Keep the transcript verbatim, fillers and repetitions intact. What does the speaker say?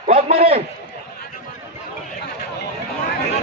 Waghmare.